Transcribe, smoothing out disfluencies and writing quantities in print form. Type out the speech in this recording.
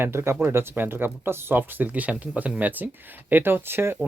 প্যান্টের কাপড়, এটা হচ্ছে প্যান্টের কাপড়টা সফট সিল্কি শ্যান্টেন পাচ্ছেন ম্যাচিং। এটা হচ্ছে।